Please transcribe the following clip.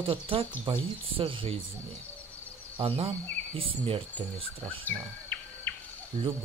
Так боится жизни, а нам и смерть-то не страшна. Любовь.